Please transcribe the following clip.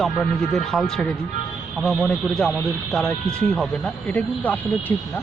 আমরা নিজেদের হাল ছেড়ে দিই, আমরা মনে করি যে আমাদের দ্বারা কিছুই হবে না। এটা কিন্তু আসলে ঠিক না।